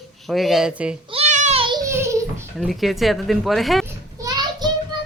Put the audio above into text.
হয়ে গেছে, লিখেছে এতদিন পরে।